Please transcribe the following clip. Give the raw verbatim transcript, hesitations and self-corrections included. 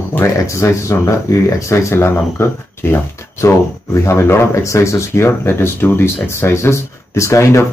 കുറേ എക്സസൈസസ് ഉണ്ട്. ഈ എക്സസൈസ് എല്ലാം നമുക്ക് ചെയ്യാം. So we have a lot of exercises here. Let us do these exercises. This kind of.